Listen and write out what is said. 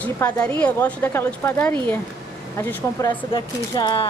De padaria, eu gosto daquela de padaria. A gente comprou essa daqui já.